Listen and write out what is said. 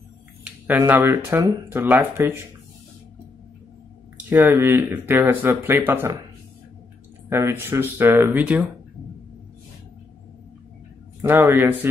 And now we return to live page. Here there is a play button, and we choose the video. Now we can see.